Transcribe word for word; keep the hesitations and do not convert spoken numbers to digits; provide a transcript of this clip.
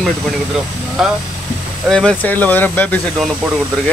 பண்ணி கொடுத்துருவோம். அதே மாதிரி சைடில் பார்த்தீங்கன்னா பேபி செட் ஒன்று போட்டு கொடுத்துருக்கு.